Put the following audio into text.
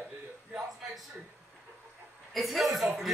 Yeah, I was making sure. Is his